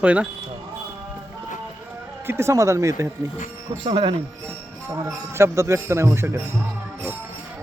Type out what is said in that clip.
होय ना? किती समाधान मिळतं ह्यातनी? खूप समाधान आहे, समाधान. शब्दात व्यक्त नाही होऊ शकत.